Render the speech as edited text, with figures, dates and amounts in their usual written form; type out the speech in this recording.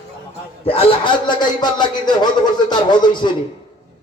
আলহাজ লাগাইবার লাগি যে হজ করছে, তার হজ হইছে নি?